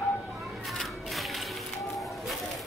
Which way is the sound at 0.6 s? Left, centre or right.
Centre.